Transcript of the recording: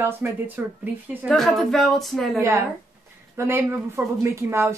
Met dit soort briefjes en zo. Dan gaat het wel wat sneller, hoor. Dan nemen we bijvoorbeeld Mickey Mouse.